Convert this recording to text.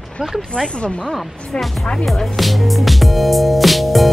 Welcome to life of a mom. It's fantabulous.